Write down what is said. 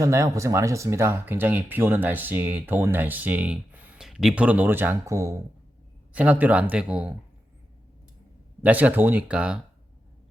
나요? 고생 많으셨습니다. 굉장히 비 오는 날씨, 더운 날씨, 리플은 오르지 않고 생각대로 안 되고 날씨가 더우니까.